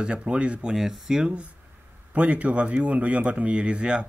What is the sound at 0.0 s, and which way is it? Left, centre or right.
Speech, centre.